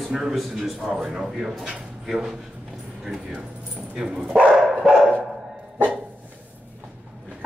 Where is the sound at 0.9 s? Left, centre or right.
Centre.